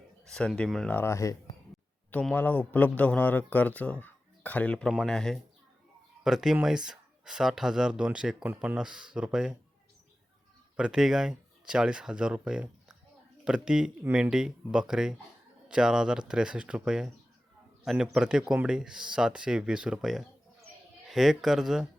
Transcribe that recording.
संधी मिळणार आहे. तुम्हाला उपलब्ध होणारं कर्ज खालीलप्रमाणे आहे. प्रति म्हैस 60,249 रुपये, प्रति गाय 40,000 रुपये, प्रति मेंढी बकरे 4063 रुपये आणि प्रति कोंबडी 720 रुपये. हे कर्ज.